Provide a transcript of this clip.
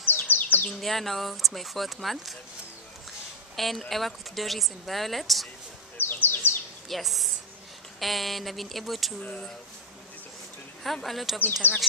I've been there now, it's my fourth month. And I work with Doris and Violet. Yes. And I've been able to have a lot of interaction.